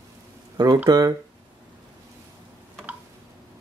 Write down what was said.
Rotor.